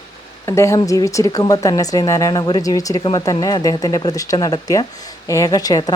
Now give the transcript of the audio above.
അദ്ദേഹം ജീവിച്ചിരിക്കുമ്പോൾ തന്നെ, ശ്രീനാരായണ ഗുരു ജീവിച്ചിരിക്കുമ്പോൾ തന്നെ അദ്ദേഹത്തിന്റെ പ്രതിഷ്ഠ നടത്തിയ ഏക ക്ഷേത്രം.